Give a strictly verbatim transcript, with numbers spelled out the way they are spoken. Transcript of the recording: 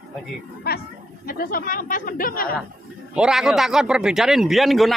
Lagi. Pas ngedos omah pas mendung kan. Ora, aku takon perbedaan mbiyen nggon.